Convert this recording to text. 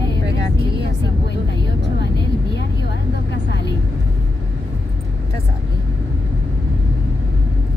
Vamos pegar aqui essa rodovia. 58 Anel Viario Aldo Casali. Casali.